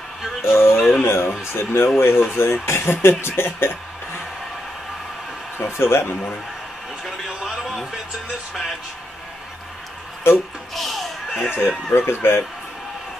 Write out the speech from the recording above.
Oh no. He said, no way, Jose. He's gonna feel that in the morning. There's going to be a lot of offense in this match. Oh, that's it. Broke his back.